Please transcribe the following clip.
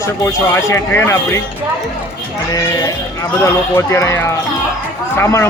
શકો છો, આ છે ટ્રેન આપણી અને આ બધા લોકો અત્યારે અહીંયા સામાન.